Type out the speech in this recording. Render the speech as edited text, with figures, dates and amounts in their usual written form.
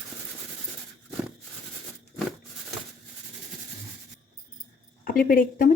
आपले पेढे एकदम.